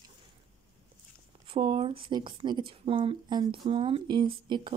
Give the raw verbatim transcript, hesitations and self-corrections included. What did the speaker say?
four, six, negative one and one is equal.